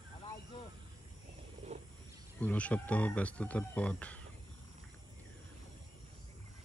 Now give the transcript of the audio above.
পুরো সপ্তাহ ব্যস্ততার পর।